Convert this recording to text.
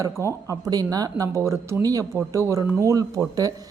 இருக்கும். அப்படின்னா நம்ம ஒரு துணியை போட்டு ஒரு நூல் போட்டு.